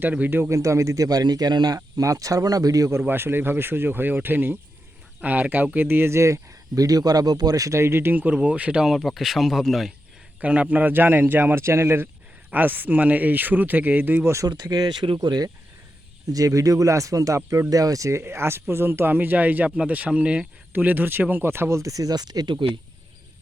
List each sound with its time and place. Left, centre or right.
0.0 s speech: right
0.5 s speech: right
3.1 s speech: right; by 8.9 s centre
9.0 s speech: centre
10.4 s speech: centre
11.6 s speech: right
12.5 s speech: right
14.4 s speech: right
16.2 s speech: right; by 20.5 s centre
20.7 s speech: right